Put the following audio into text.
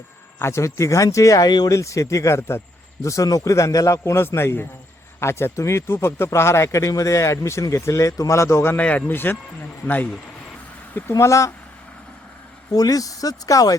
अच्छा, म्हणजे तिघांचेही आई वडील शेती करतात, दुसरं नोकरी धंद्याला कोणच नाही आहे. अच्छा, तू फक्त प्रहार अकॅडमीमध्ये ॲडमिशन घेतलेले आहे, तुम्हाला दोघांनाही ॲडमिशन नाही आहे. की तुम्हाला पोलीसच का व्हायचं?